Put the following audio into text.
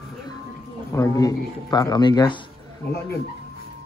Lagi pa kamigas. Wala yun.